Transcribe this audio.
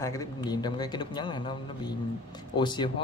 Hai cái tiếp điện trong cái nút nhấn này nó bị oxy hóa.